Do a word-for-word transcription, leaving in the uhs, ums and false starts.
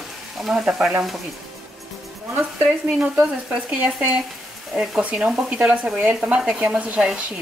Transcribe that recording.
Vamos a taparla un poquito. Unos tres minutos después que ya se eh, cocinó un poquito la cebolla y el tomate, aquí vamos a echar el chile.